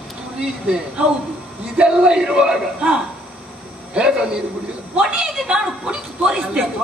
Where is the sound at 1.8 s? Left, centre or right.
Centre.